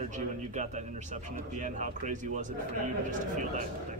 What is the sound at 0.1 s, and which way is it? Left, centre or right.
A man's voice, right.